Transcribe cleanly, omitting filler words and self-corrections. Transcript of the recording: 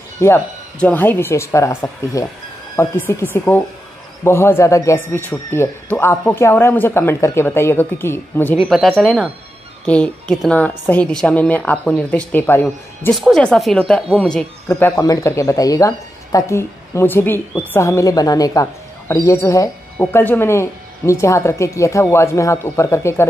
या जम्हाई विशेषकर आ सकती है और किसी किसी को बहुत ज़्यादा गैस भी छूटती है। तो आपको क्या हो रहा है मुझे कमेंट करके बताइएगा, क्योंकि मुझे भी पता चले ना कि कितना सही दिशा में मैं आपको निर्देश दे पा रही हूँ। जिसको जैसा फील होता है वो मुझे कृपया कमेंट करके बताइएगा, ताकि मुझे भी उत्साह मिले बनाने का। और ये जो है वो कल जो मैंने नीचे हाथ रख के किया था वो आज मैं हाथ ऊपर करके कर।